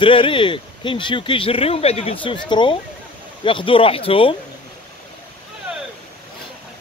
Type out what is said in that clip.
الدراري كيمشيو كيجريو ومن بعد يجلسوا يفطروا ياخذوا راحتهم.